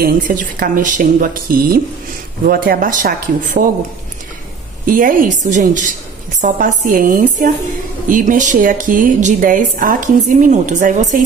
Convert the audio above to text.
De ficar mexendo aqui. Vou até abaixar aqui o fogo. E é isso, gente. Só paciência e mexer aqui de 10 a 15 minutos. Aí vocês